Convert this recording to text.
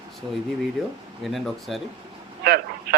So ఇది video వినండి ఒకసారి. సార్.